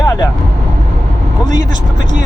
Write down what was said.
Ляля. Коли їдеш по такій